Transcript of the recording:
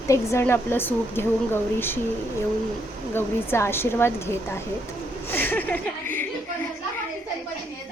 प्रत्येकजण आपलं सूप घेऊन गौरीशी येऊन गौरीचा आशीर्वाद घेत आहेत.